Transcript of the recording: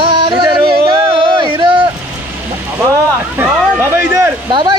इधर हो। हीरो। बाबा इधर। बाबा।